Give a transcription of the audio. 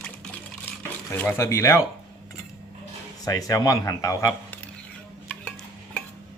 ใส่วาซาบิแล้ว ใส่แซลมอนหั่นเต๋าครับ